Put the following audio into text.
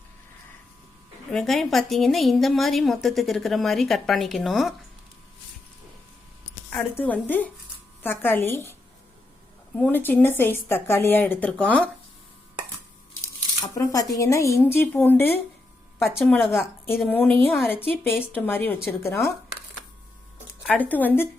வெங்காயம் பார்த்திங்கன்னா இந்த மாதிரி மொத்தத்துக்கு இருக்கிற மாதிரி கட் பண்ணிக்கணும். அடுத்து வந்து தக்காளி 3 சின்ன சைஸ் தக்காளியாக எடுத்திருக்கோம். அப்புறம் பார்த்திங்கன்னா இஞ்சி பூண்டு பச்சை மிளகா இது மூணையும் அரைச்சி பேஸ்ட் மாதிரி வச்சுருக்கிறோம். அடுத்து வந்து